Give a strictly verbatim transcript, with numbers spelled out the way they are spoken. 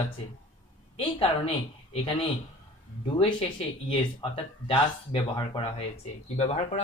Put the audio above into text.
এই কারণে এখানে ডু এর শেষে ইএস অর্থাৎ ডাস ব্যবহার করা হয়েছে। কি ব্যবহার করা?